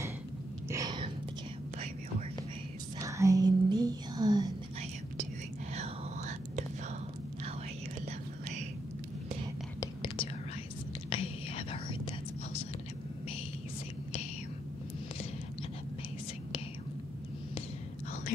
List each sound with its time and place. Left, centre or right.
0.7 s a sound: centre
3.0 s whispering: centre
5.8 s whispering: right
9.8 s whispering: centre